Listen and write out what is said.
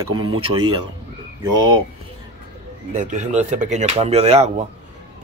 Comen mucho hígado. Yo le estoy haciendo este pequeño cambio de agua.